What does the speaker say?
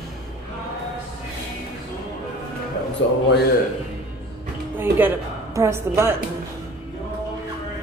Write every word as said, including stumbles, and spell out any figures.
That was all the way up. Well, you gotta press the button.